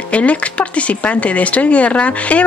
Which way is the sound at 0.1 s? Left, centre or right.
Left.